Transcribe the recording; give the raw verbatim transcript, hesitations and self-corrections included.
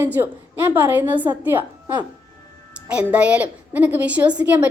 രഞ്ജു, ഞാൻ പറയുന്നത് സത്യമാണ്. ആ, എന്തായാലും നിനക്ക് വിശ്വസിക്കാൻ പറ്റും.